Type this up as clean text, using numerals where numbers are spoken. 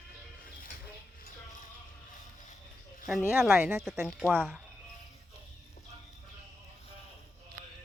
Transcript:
อันนี้อะไรน่าจะแตงกวา